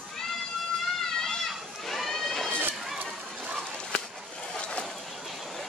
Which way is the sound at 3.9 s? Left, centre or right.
Left.